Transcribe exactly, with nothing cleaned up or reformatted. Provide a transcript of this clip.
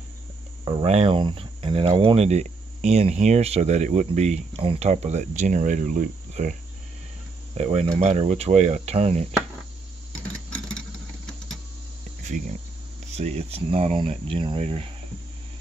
Around, and then I wanted it in here so that it wouldn't be on top of that generator loop there. That way, no matter which way I turn it, if you can see, it's not on that generator.